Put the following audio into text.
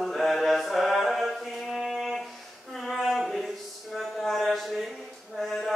Aller søt ting, men livsmøkk er slik med.